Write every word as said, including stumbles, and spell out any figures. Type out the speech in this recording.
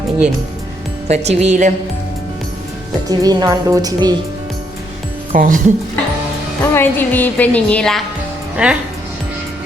ไม่เย็น เปิดทีวีเลย เปิดทีวีนอนดูทีวี ของ ทำไมทีวีเป็นอย่างนี้ล่ะฮะ